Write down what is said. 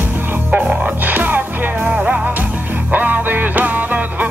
Oh, talking all these others.